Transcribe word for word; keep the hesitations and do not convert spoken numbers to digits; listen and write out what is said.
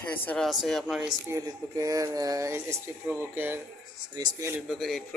এছাড়া আছে আপনার HP এলিটবুকের, HP প্রোবুকের, sorry, HP এলিটবুকের eight.